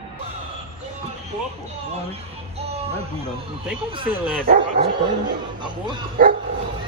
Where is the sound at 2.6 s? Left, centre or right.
Right.